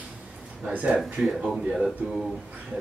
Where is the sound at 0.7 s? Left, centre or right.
Right.